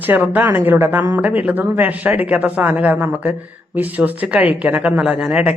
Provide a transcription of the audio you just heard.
ചെറുതാണെങ്കിലും നമ്മുടെ വീട്ടിലൊന്നും വിഷം അടിക്കാത്ത സാധനം കാരണം നമുക്ക് വിശ്വസിച്ച് കഴിക്കാനൊക്കെ നല്ല. ഞാൻ.